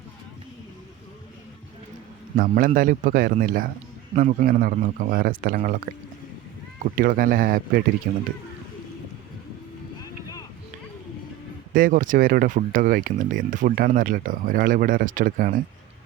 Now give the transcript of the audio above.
നമ്മളെന്തായാലും ഇപ്പോൾ കയറുന്നില്ല, നമുക്കിങ്ങനെ നടന്നു നോക്കാം വേറെ സ്ഥലങ്ങളിലൊക്കെ. കുട്ടികളൊക്കെ നല്ല ഹാപ്പി ആയിട്ടിരിക്കുന്നുണ്ട്. ഇതേ കുറച്ച് പേരിവിടെ ഫുഡൊക്കെ കഴിക്കുന്നുണ്ട്. എന്ത് ഫുഡാണെന്ന് അറിയില്ല കേട്ടോ. ഒരാളിവിടെ റെസ്റ്റ് എടുക്കുകയാണ്.